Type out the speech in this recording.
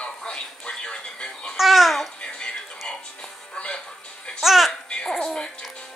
Right when you're in the middle of a jam and need it the most. Remember, expect the unexpected.